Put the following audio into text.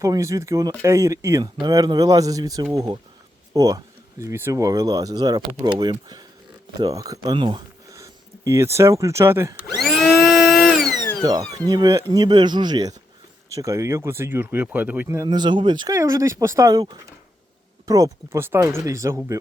Пам'ятаю, звідки воно Air In. Наверно, вилазить звідси вого. О, звідси во вилазить. Зараз попробуємо. Так, ану. І це включати. Так, ніби жужжить. Чекаю, яку це дюрку я пхати, хоч не загубити. Чекай, я вже десь поставив. Пробку поставив, вже десь загубив.